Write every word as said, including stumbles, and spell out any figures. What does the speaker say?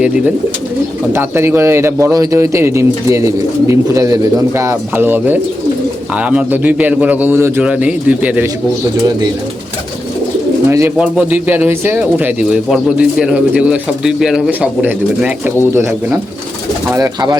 দিয়ে দিবেন, কারণ তাড়াতাড়ি করে এটা বড় হইতে হইতে ডিম দিয়ে দেবে, ডিম ফুটে দেবে, তখন কা ভালো হবে। আর আমরা তো দুই পেয়ার করে কবুতর জোড়া নেই, দুই পেয়ারের বেশি কবুতর জোড়া দিই না। মানে যে পরপর দুই পেয়ার হয়েছে উঠাই দিব, পরপর দুই পেয়ার হবে, যেগুলো সব দুই পেয়ার হবে সব উঠাই দেবে না, একটা কবুতর থাকবে না। আমাদের খাবার।